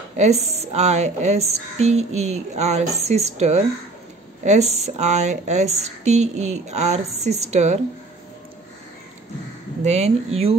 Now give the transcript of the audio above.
SISTER sister, SISTER sister. Then.